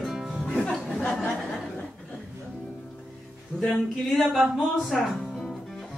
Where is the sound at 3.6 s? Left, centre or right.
Centre.